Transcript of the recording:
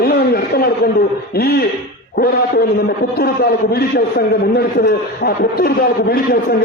ಎಲ್ಲ ಅರ್ಥ ಮಾಡಿಕೊಂಡು ಈ ಹೋರಾಟವನ್ನು ನಮ್ಮ ಪುತ್ತೂರು ತಾಲೂಕು ಬೀಡಿ ಕೆಲಸ ಸಂಘ ಮುನ್ನಡೆಸದೆ. ಆ ಪುತ್ತೂರು ತಾಲೂಕು ಬೀಡಿ ಕೆಲಸ ಸಂಘ.